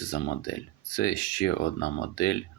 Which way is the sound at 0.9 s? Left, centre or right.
Left.